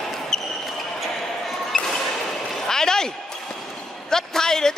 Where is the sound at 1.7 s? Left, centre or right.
Centre.